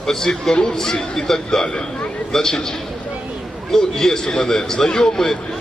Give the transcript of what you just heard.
Оцих корупцій і так далі. Значить, ну, є у мене знайомі.